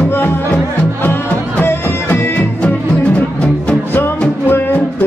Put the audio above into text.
Somewhere.